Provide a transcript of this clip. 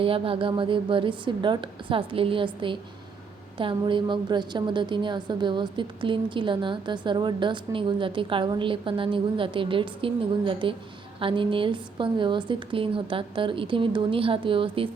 या भागामध्ये बरीचशी डर्ट साचलेली असते, त्यामुळे मग ब्रशच्या मदतीने असं व्यवस्थित क्लीन केलं ना तर सर्व डस्ट निघून जाते, काळवंडलेपणा निघून जाते, डेड स्किन निघून जाते आणि नेल्स पण व्यवस्थित क्लीन होतात. तर इथे मी दोन्ही हात व्यवस्थित.